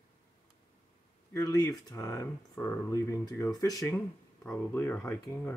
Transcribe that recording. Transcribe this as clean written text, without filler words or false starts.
Your leave time for leaving to go fishing, probably, or hiking or